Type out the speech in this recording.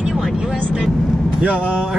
Yeah, I